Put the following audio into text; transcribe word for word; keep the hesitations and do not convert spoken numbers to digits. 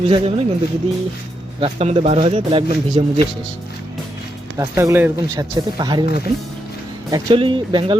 বোঝা যাবে না, কিন্তু যদি রাস্তার মধ্যে বার হওয়া যায় তাহলে একদম ভিজে মুজে শেষ। রাস্তাগুলো এরকম স্যাঁতস্যাঁতে পাহাড়ির মতন। অ্যাকচুয়ালি ব্যাঙ্গালোর।